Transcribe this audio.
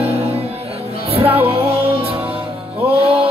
Frau und